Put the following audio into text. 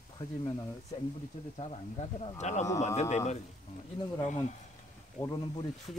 퍼지면은 생불이 저리 잘 안 가더라고. 잘라 먹으면 안 된다 이 말이지. 이런 걸 하면 오르는 불이 축.